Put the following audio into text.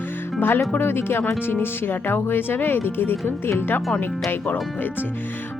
ভালো করে ওদিকে আমার চিনির শিরাটাও হয়ে যাবে। এদিকে দেখুন তেলটা অনেকটাই গরম হয়েছে।